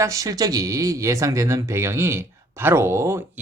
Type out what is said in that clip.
실적이 예상되는 배경이 바로